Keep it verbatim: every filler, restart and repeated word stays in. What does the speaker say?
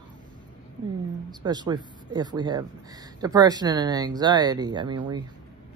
Yeah, especially if, if we have depression and anxiety. I mean, we...